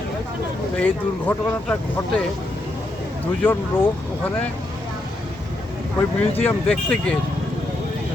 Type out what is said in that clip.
তো এই দুর্ঘটনাটা ঘটে, দুজন লোক ওখানে ওই মিউজিয়াম দেখতে গিয়েছে।